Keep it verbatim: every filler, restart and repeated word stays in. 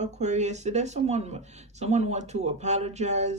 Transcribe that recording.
Aquarius, so there's someone, someone want to apologize.